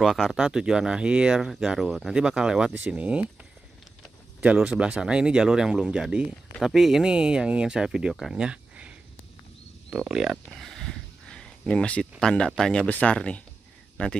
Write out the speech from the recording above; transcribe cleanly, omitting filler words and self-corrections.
Purwakarta tujuan akhir Garut. Nanti bakal lewat di sini. Jalur sebelah sana ini jalur yang belum jadi, tapi ini yang ingin saya videokan ya. Tuh lihat. Ini masih tanda tanya besar nih. Nanti.